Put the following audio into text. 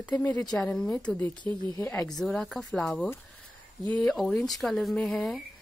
थे मेरे चैनल में। तो देखिए ये है एक्सोरा का फ्लावर, ये ऑरेंज कलर में है।